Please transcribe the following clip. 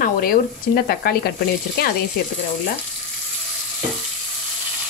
நான் ஒரே ஒரு சின்ன தக்காளி கட் பண்ணி வச்சுருக்கேன், அதையும் சேர்த்துக்கிறேன் உள்ள.